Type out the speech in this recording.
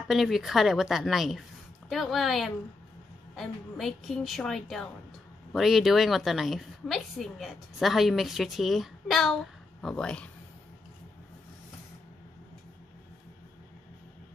Happen if you cut it with that knife? Don't worry, I'm making sure I don't. What are you doing with the knife? Mixing it. Is that how you mix your tea? No. Oh boy.